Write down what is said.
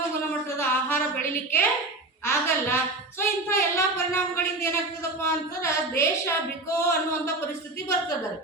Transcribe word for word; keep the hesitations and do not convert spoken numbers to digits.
ಗುಣಮಟ್ಟದ ಆಹಾರ ಬೆಳಿಲಿಕ್ಕೆ ಆಗಲ್ಲ. ಸೊ ಇಂಥ ಎಲ್ಲ ಪರಿಣಾಮಗಳಿಂದ ಏನಾಗ್ತದಪ್ಪ ಅಂತಂದ್ರೆ ದೇಶ ಬಿಕೋ ಅನ್ನುವಂಥ ಪರಿಸ್ಥಿತಿ ಬರ್ತದೆ.